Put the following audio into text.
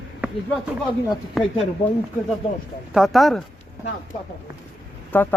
Nie zwraca uwagi na tych hejterów, bo oni tylko zazdroszczą. Tatar? Tak, Tatar. Tatar.